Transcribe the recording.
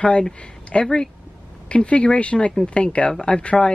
Tried every configuration I can think of. I've tried